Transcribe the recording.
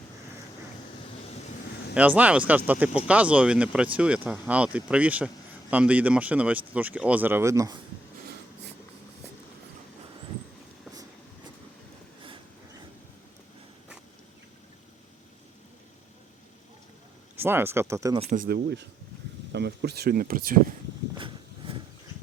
Я знаю, ви скажете, та ти показував, він не працює. Та, а от і правіше, там, де їде машина, бачите, трошки озеро видно. Знаю, ви скажете, та ти нас не здивуєш. Та ми в курсі, що він не працює.